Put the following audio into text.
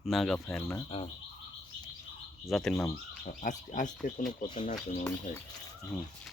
Naga fire না? হ্যাঁ। জাতের নাম। আজকে কোনো কথা না তো মামুন ভাই। হুম।